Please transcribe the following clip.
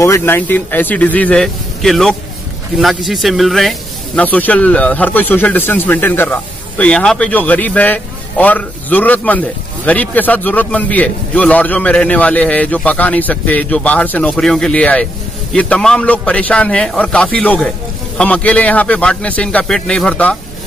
कोविड-19 ऐसी डिजीज है कि लोग ना किसी से मिल रहे हैं, ना सोशल, हर कोई social distance maintain कर रहा। तो यहाँ पे जो गरीब है और जरूरतमंद है, गरीब के साथ जरूरतमंद भी है, जो लॉजों में रहने वाले हैं, जो पका नहीं सकते, जो बाहर से नौकरियों के लिए आए, ये तमाम लोग परेशान हैं और काफी लोग हैं। हम अकेले यहाँ पे बांटने से इनका पेट नहीं भरता।